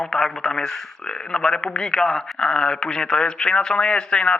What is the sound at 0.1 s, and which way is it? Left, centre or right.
Speech, centre.